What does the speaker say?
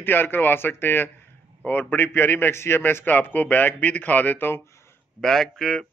तैयार करवा सकते हैं और बड़ी प्यारी मैक्सी है। मैं इसका आपको बैक भी दिखा देता हूँ। बैक।